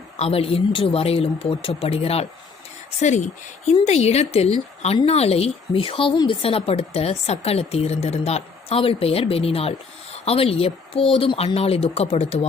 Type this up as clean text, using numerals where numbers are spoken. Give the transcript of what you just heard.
அவள் இன்று வரையிலும் போற்றப்படுகிறாள். சரி, இந்த இடத்தில் அன்னாளை மிகவும் விசனப்படுத்த சக்களத்தி இருந்திருந்தாள். அவள் பெயர் பெனின்னாள். அவள் எப்போதும் அன்னாளை துக்கப்படுத்துவாள்.